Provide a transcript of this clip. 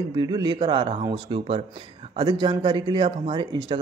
एक वीडियो लेकर आ रहा हूँ उसके ऊपर। अधिक जानकारी के लिए आप हमारे इंस्टाग्राम।